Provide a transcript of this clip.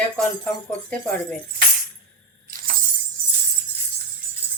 Confirm করতে পারবেন।